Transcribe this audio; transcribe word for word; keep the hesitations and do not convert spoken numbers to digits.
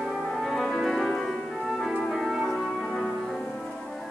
(no speech)